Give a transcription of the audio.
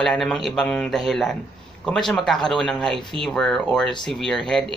Wala namang ibang dahilan kung ba't siya magkakaroon ng high fever or severe headache.